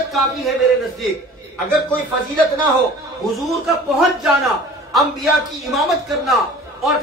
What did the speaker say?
काफी है मेरे नजदीक। अगर कोई फजीलत ना हो, हुजूर का पहुंच जाना, अंबिया की इमामत करना और।